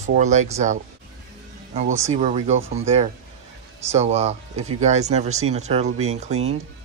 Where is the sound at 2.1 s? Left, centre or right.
Centre.